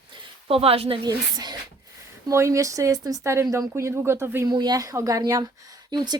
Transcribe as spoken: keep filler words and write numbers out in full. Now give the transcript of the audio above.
Poważne, więc w moim jeszcze jestem starym domku, niedługo to wyjmuję, ogarniam i uciekam.